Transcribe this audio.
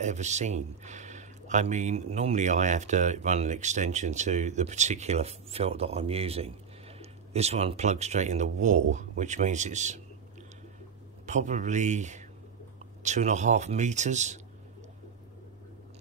Ever seen. I mean, normally I have to run an extension to the particular filter that I'm using. This one plugs straight in the wall, which means it's probably 2.5 meters.